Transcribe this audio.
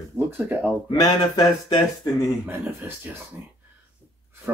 Looks like an elk. Manifest Destiny. Manifest Destiny.